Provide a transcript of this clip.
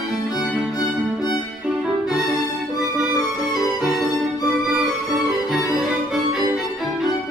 (no speech)